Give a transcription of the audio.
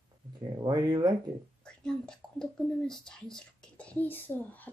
Okay, why do you like it? 그냥 태권도 끊으면서 자연스럽게 테니스.